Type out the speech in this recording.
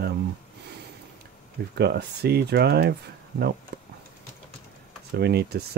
We've got a C drive. Nope. So we need to